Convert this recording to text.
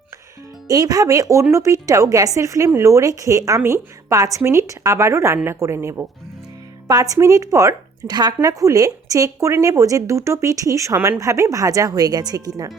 এইভাবে অন্য পিঠটাও গ্যাসের ফ্লেম লো রেখে আমি 5 মিনিট আবারও রান্না করে নেব। 5 মিনিট পর ঢাকনা খুলে চেক করে নেব যে দুটো পিঠই সমানভাবে ভাজা হয়ে গেছে কিনা।